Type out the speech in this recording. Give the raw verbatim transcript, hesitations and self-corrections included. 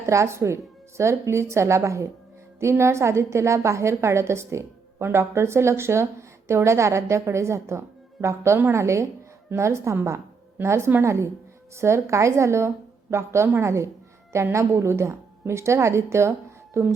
त्रास होईल. Sir, please चला बाहेर. ती नर्स आदित्यला बाहेर काढत असते, पण डॉक्टरचं लक्ष तेवढ्यात आराध्याकडे जातं. डॉक्टर म्हणाले, नर्स थांबा. नर्स म्हणाली, सर, काय झालं? डॉक्टर म्हणाले, त्यांना बोलू द्या. मिस्टर आदित्य, तुमच्या.